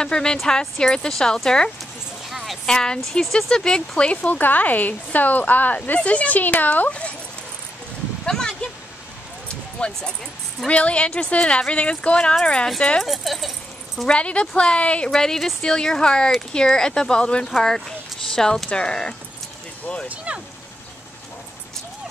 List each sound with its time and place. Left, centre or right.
0.0 s speech: centre
2.2 s clip-clop: centre
2.6 s a woman's voice: centre
8.3 s speech: centre
9.8 s speech: left
13.0 s speech: centre
14.0 s speech: left
15.0 s speech: centre
20.1 s speech: right